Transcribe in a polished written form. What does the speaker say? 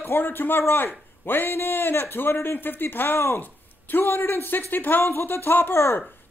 Corner to my right, weighing in at 250 pounds, 260 pounds with the topper.